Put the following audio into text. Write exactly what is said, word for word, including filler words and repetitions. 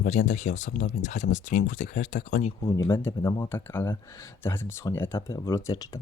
Wariantach je osobno, więc zachęcam do streamingu tych resztek. O nich mówił nie będę, wiadomo, tak, ale zachęcam do słuchania etapy, ewolucja czy tam.